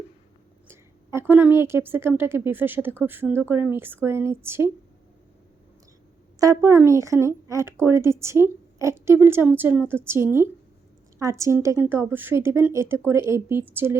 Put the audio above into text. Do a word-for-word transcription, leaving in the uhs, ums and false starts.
এখন আমি এই ক্যাপসিকামটাকে বিফের সাথে খুব সুন্দর করে মিক্স করে নিচ্ছি। তারপর আমি এখানে অ্যাড করে দিচ্ছি এক টেবিল চামচের মতো চিনি। আর চিনিটা কিন্তু অবশ্যই দিবেন, এতে করে এই বিফ চিলি।